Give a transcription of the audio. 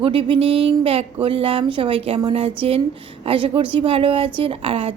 Good evening, back করলাম। সবাই কেমন আছেন? আশা করছি ভালো আছেন। আর আজ